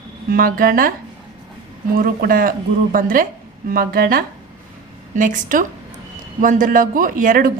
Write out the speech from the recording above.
ಮಗಣ, ಮೂರು ಕೂಡ ಗುರು ಬಂದರೆ ಮಗಣ. ನೆಕ್ಸ್ಟು ಒಂದು ಲಘು, ಎರಡು.